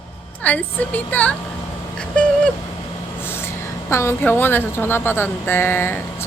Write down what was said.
않습니다. 방금 병원에서 전화 받았는데.